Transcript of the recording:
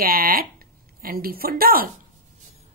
Cat and D for doll.